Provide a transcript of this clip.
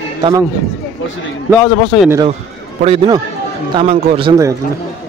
तामाङ। ल अझ बस्नु यहाँनिर, पड्काइदिनु। तामाङकोहरू छ नि त यहाँ।